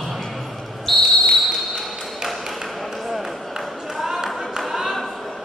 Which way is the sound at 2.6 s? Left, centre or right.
Centre.